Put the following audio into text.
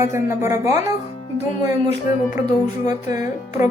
На барабанах. Думаю, можливо, продовжувати.